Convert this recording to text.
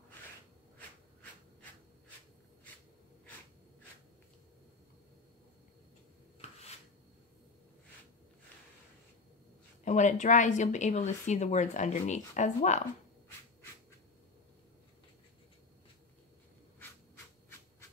And when it dries, you'll be able to see the words underneath as well.